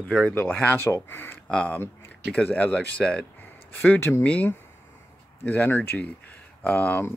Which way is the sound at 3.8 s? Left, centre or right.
Left.